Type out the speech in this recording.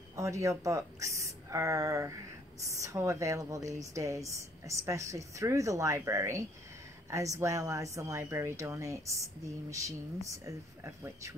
Audiobooks are so available these days, especially through the library, as well as the library donates the machines of which